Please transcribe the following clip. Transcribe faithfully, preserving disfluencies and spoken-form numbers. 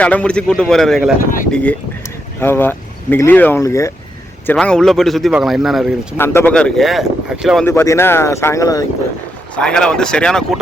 அடம் பிடிச்சி கூப்பிட்டு போகிறாரு எங்களை இன்றைக்கி. ஆமாம், இன்றைக்கி லீவு அவங்களுக்கு. சரி வாங்க, உள்ளே போயிட்டு சுற்றி பார்க்கலாம் என்னென்ன இருக்குது. சும்மா அந்த பக்கம் இருக்குது. ஆக்சுவலாக வந்து பார்த்தீங்கன்னா சாயங்காலம், இப்போ சாயங்காலம் வந்து சரியான கூட்டம்.